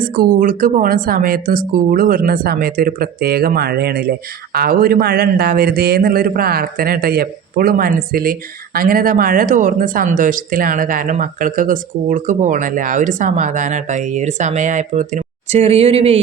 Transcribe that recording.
സ്കൂളിലേക്ക് പോണ സമയത്തും സ്കൂൾ വിടുന്ന സമയത്തും ഒരു പ്രത്യേക മഴയാണല്ലേ. ആ ഒരു മഴ ഉണ്ടാവരുതേ എന്നുള്ളൊരു പ്രാർത്ഥന കേട്ടോ എപ്പോഴും മനസ്സിൽ. അങ്ങനെ ദാ മഴ തോർന്ന സന്തോഷത്തിലാണ്. കാരണം മക്കൾക്കൊക്കെ സ്കൂളിലേക്ക് പോകണല്ലോ, ആ ഒരു സമാധാനം കേട്ടോ. ഈ ഒരു സമയമായപ്പോഴത്തേനും ചെറിയൊരു.